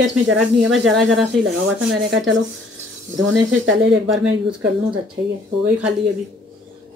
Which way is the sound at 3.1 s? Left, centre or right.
Right.